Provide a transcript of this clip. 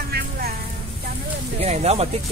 Năm là cho nó lên. Cái này nếu mà tiết.